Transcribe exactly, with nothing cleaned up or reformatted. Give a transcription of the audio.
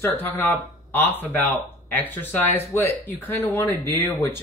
Start talking off, off about exercise. What you kind of want to do, which